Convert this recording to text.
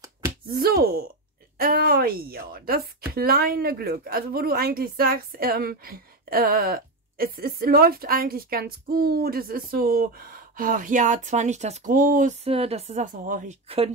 So, oh ja, das kleine Glück. Also wo du eigentlich sagst, es läuft eigentlich ganz gut, es ist so, ach ja, zwar nicht das Große, dass du sagst, oh, ich könnte